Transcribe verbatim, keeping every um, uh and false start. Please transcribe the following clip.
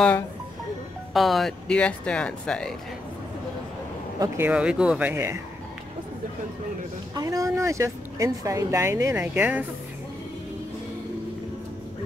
Or, or the restaurant side. Okay, well, we go over here. What's the difference over there? I don't know, it's just inside dining, I guess.